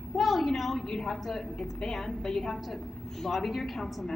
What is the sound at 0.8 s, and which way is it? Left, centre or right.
A woman's voice, centre.